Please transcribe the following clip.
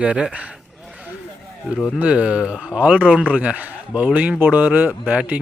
இவர் வந்து ஆல்ரவுண்டருங்க. பவுலிங்கும் போடுவார், பேட்டிங்.